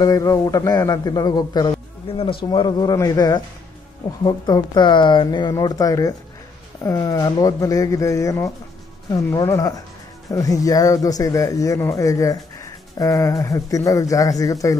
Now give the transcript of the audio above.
ಇರೋ ಊಟನೇ ನಾನು ತಿನ್ನೋದಕ್ಕೆ ಹೋಗ್ತಾ ಇರೋದು. ಇಲ್ಲಿಂದ ಸುಮಾರು ದೂರನೇ ಇದೆ. ಹೋಗ್ತಾ ಹೋಗ್ತಾ ನೀವು ನೋಡ್ತಾ ಇರಿ. ಅಲ್ಲಿ ಹೋದ್ಮೇಲೆ ಹೇಗಿದೆ ಏನು ನೋಡೋಣ, ಯಾವ್ಯಾವ ದೋಸೆ ಇದೆ ಏನು ಹೇಗೆ, ತಿನ್ನೋದಕ್ಕೆ ಜಾಗ ಸಿಗುತ್ತೋ ಇಲ್ಲ.